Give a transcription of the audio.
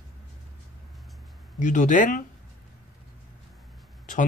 유도된